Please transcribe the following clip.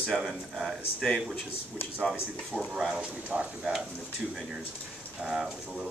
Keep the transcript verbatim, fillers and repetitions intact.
Seven uh, estate, which is which is obviously the four varietals we talked about in the two vineyards, uh, with a little.